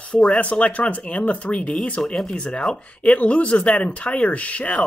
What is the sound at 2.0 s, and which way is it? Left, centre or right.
Speech, centre.